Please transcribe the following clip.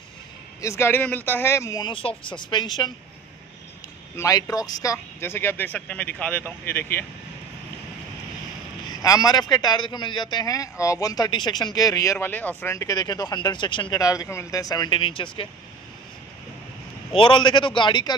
इस गाड़ी में मिलता है मोनोसॉफ्ट सस्पेंशन नाइट्रॉक्स का, जैसे कि आप देख सकते हैं, मैं दिखा देता हूँ। ये देखिए MRF के टायर देखो मिल जाते हैं 130 सेक्शन के रियर वाले, और फ्रंट के देखें तो 100 सेक्शन के टायर देखो मिलते हैं 17 इंचेस के। ओवरऑल देखें तो गाड़ी का